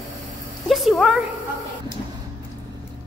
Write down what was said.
Yes, you are. Okay.